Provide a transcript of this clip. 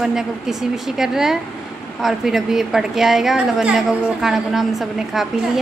लावण्या को किसी विशी कर रहा है और फिर अभी ये पढ़ के आएगा। लावण्या को वो खाना खुना हम सबने खा पी लिया।